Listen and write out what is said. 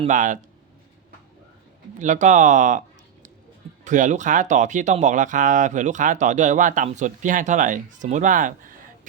บาท แล้วก็ เผื่อลูกค้าต่อพี่ต้องบอกราคาเผื่อลูกค้าต่อด้วยว่าต่ำสุดพี่ให้เท่าไหร่ สมมุติว่า